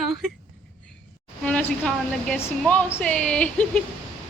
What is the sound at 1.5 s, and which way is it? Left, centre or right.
A woman's voice, centre.